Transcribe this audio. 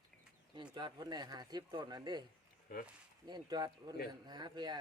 เน้นจอดเพิ่นได้50ต้นนั่นเด้ ฮะ เน้นจอดเพิ่นหาเพีย